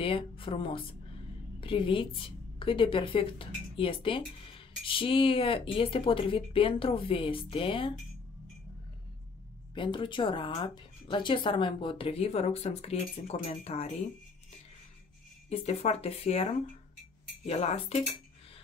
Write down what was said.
De frumos. Priviți cât de perfect este și este potrivit pentru veste, pentru ciorapi. La ce s-ar mai potrivi? Vă rog să-mi scrieți în comentarii. Este foarte ferm, elastic.